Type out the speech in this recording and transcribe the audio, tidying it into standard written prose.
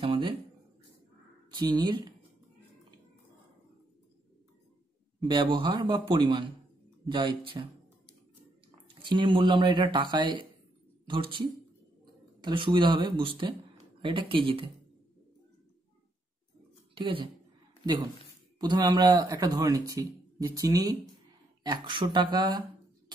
আমাদের চিনির ব্যবহার বা পরিমাণ, যা ইচ্ছা। চিনির মূল্য আমরা এটা টাকায় ধরছি, তাহলে সুবিধা হবে বুঝতে, আর এটা কেজিতে। ঠিক আছে, দেখুন প্রথমে আমরা একটা ধরে নিচ্ছি যে চিনি 100 টাকা।